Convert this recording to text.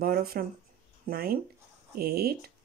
Borrow from 9, 8.